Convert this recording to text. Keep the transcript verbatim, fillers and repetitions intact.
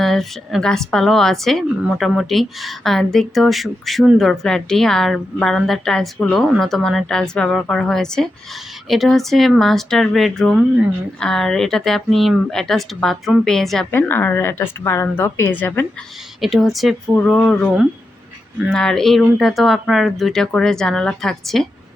গাছপালাও আছে মোটামুটি, দেখতেও সুন্দর ফ্ল্যাটটি। আর বারান্দার টাইলসগুলো উন্নত মানের টাইলস ব্যবহার করা হয়েছে। এটা হচ্ছে মাস্টার বেডরুম, আর এটাতে আপনি অ্যাটাচড বাথরুম পেয়ে যাবেন আর অ্যাটাচড বারান্দাও পেয়ে যাবেন। এটা হচ্ছে পুরো রুম, আর এই রুমটাতেও আপনার দুইটা করে জানালা থাকছে।